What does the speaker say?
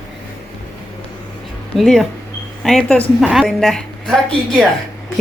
લ્યો, અહીં તો થાકી ગયા.